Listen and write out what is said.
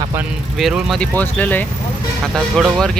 आपण वेरूळमध्ये पोहोचलेलो आहे. आता थोडं वर.